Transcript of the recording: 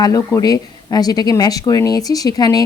ভালো করে সেটাকে ম্যাশ করে নিয়েছি। সেখানে।